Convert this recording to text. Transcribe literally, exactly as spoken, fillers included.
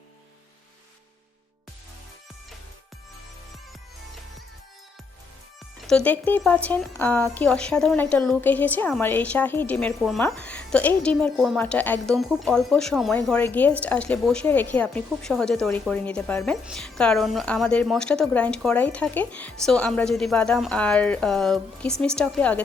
তো দেখতেই পাচ্ছেন কি অসাধারণ একটা লুক এসেছে আমার এই শাহি ডিমের কোরমা। তো এই ডিমের কোরমাটা একদম খুব অল্প সময় ঘরে গেস্ট আসলে বসে রেখে আপনি খুব সহজে তৈরি করে নিতে পারবেন, কারণ আমাদের মশলা তো গ্রাইন্ড করাই থাকে। সো আমরা যদি বাদাম আর কিশমিশটাকে আগে